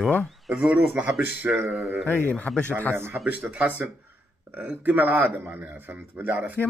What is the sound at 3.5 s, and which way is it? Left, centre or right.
Speech, right.